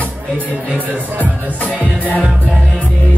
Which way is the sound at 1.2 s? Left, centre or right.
Right.